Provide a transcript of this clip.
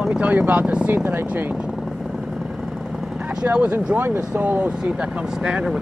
Let me tell you about the seat that I changed. Actually, I was enjoying the solo seat that comes standard with